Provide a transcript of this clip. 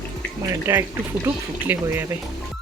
মানে এটা একটু ফুটুক, ফুটলে হয়ে যাবে।